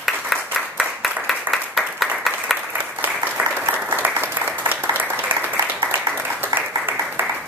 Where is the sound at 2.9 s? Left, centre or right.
Right.